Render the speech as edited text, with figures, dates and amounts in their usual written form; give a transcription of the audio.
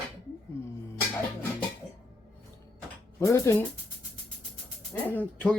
어쨌든 네? 저기.